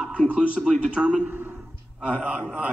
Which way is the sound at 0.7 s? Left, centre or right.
Centre.